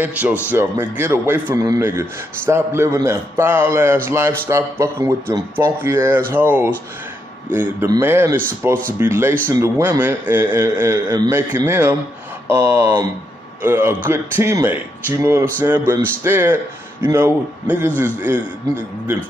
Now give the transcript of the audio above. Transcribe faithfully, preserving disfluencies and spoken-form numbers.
Yourself, man. Get away from them niggas. Stop living that foul ass life. Stop fucking with them funky ass hoes. The man is supposed to be lacing the women and, and, and making them um, a good teammate. You know what I'm saying? But instead, you know, niggas is, is then.